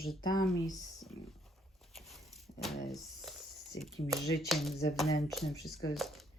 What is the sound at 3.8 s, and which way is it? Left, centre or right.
Speech, centre.